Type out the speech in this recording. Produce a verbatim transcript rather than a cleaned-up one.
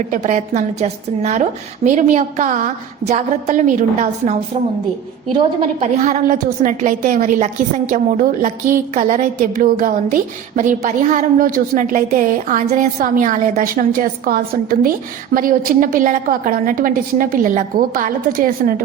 పెట్టే ప్రయత్నాలు చేస్తున్నారు. మీరు మీ యొక్క జాగ్రత్తలు మీరు ఉండాల్సిన అవసరం ఉంది. ఈరోజు మరి పరిహారంలో చూసినట్లయితే మరి లక్కీ సంఖ్య మూడు, లక్కీ కలర్ అయితే బ్లూగా ఉంది. మరి పరిహారంలో చూసినట్లయితే ఆంజనేయ స్వామి ఆలయ దర్శనం చేసుకోవాల్సి ఉంటుంది. మరియు చిన్న పిల్లలకు, అక్కడ ఉన్నటువంటి చిన్న పిల్లలకు పాలతో చేసినటువంటి.